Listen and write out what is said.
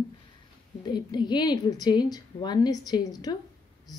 Again it will change, 1 is changed to